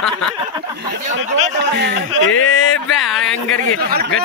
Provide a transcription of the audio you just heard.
ए भैन अंगर की।